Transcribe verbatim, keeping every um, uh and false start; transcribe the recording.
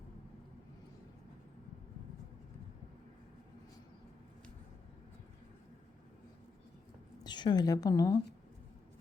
Şöyle bunu.